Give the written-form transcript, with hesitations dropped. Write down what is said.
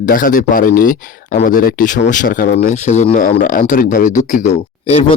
দেখাতে পারিনি আমাদের একটি সমস্যার কারণে, সেজন্য আমরা আন্তরিকভাবে দুঃখিত। এরপর।